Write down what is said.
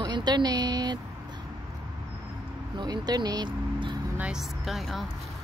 No internet. No internet. Nice sky, ah.